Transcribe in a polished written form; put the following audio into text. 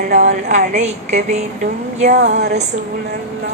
அழைக்க வேண்டும் யா ரசூலல்லாஹ்.